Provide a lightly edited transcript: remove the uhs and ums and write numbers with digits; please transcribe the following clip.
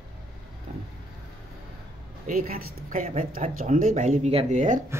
ए कहाँ त्यस्तो खै भाइ, झन्डै भाइले बिगारिदियो यार।